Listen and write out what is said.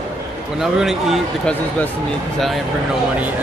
Well, now we're gonna eat. The cousin's blessing me because I ain't bring no money.